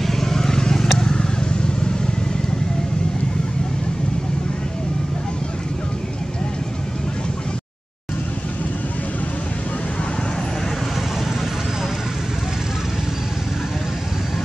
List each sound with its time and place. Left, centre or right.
0.0 s vehicle: centre